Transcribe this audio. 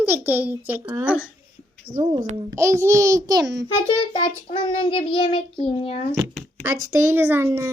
De gelecek. Ay. Hızlı ol o zaman. Eğildim. Ha çocuklar, çıkmadan önce bir yemek yiyin ya. Aç değiliz anne.